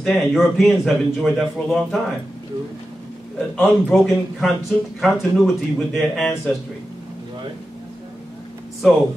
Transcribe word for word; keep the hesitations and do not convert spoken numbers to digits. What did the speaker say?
Europeans have enjoyed that for a long time. An unbroken continu- continuity with their ancestry. Right. So.